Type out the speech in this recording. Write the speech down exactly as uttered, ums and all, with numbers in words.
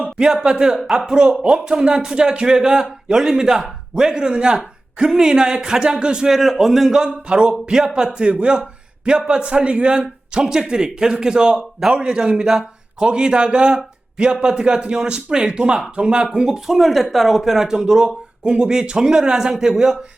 비아파트 앞으로 엄청난 투자 기회가 열립니다. 왜 그러느냐? 금리 인하의 가장 큰 수혜를 얻는 건 바로 비아파트고요. 비아파트 살리기 위한 정책들이 계속해서 나올 예정입니다. 거기다가 비아파트 같은 경우는 십분의 일 토막, 정말 공급 소멸됐다라고 표현할 정도로 공급이 전멸을 한 상태고요.